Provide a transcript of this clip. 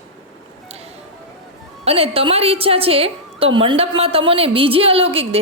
અને તમારી ઈચ્છા છે તો મંડપમાં તમને બીજી અલૌકિક.